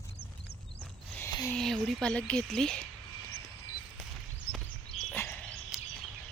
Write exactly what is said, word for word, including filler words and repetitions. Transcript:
एवढी पालक घेतली.